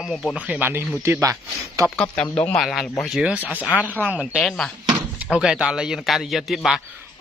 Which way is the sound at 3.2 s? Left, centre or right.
Centre.